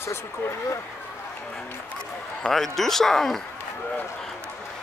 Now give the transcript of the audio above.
That's recording, yeah. All right, do something. Yeah.